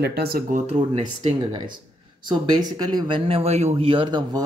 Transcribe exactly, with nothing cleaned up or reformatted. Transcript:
Let us go through nesting, guys. So basically, whenever you hear the word